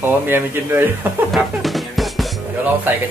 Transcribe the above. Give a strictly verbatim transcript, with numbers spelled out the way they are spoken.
ขอเมียมากินด้วย ครับ เดี๋ยวเราใส่กระ